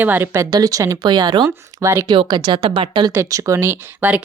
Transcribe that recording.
వారి పెద్దలు చనిపోయారో వారికి ఒక జత బట్టలు తెచ్చుకొని వారికి.